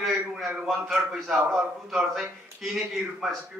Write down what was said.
रहेको उनीहरूको 1/3 पैसा होला, अरू 2/3 चाहिँ केही न केही रूपमा।